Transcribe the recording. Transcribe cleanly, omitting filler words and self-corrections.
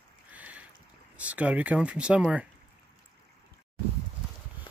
It's got to be coming from somewhere.